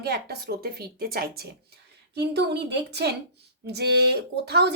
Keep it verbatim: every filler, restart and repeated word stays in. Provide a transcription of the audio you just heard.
একটা স্রোতে ফিরতে চাইছে, কিন্তু উনি দেখছেন যে কোথাও।